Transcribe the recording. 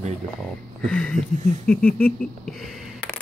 Made you fall.